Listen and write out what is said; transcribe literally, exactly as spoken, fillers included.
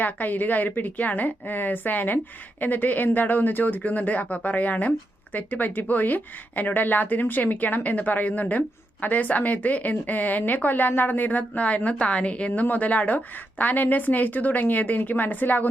ആ കയ്യിൽ കയറി പിടിക്കുകയാണ് സേനൻ. എന്നിട്ട് എന്താടോ എന്ന് ചോദിക്കുന്നുണ്ട്. അപ്പോൾ പറയാണ്, തെറ്റ് പറ്റിപ്പോയി, എന്നോട് എല്ലാത്തിനും ക്ഷമിക്കണം എന്ന് പറയുന്നുണ്ട്. അതേ സമയത്ത് എന്നെ കൊല്ലാൻ നടന്നിരുന്നതായിരുന്നു താന്, എന്നും മുതലാടോ താൻ എന്നെ സ്നേഹിച്ചു തുടങ്ങിയത് എനിക്ക് മനസ്സിലാകുന്നു.